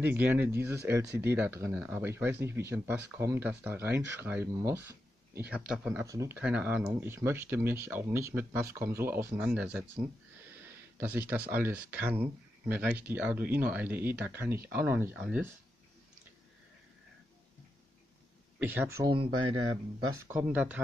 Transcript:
Hätte gerne dieses LCD da drinnen, aber ich weiß nicht, wie ich in Bascom das da reinschreiben muss. Ich habe davon absolut keine Ahnung. Ich möchte mich auch nicht mit Bascom so auseinandersetzen, dass ich das alles kann. Mir reicht die Arduino IDE, da kann ich auch noch nicht alles. Ich habe schon bei der Bascom-Datei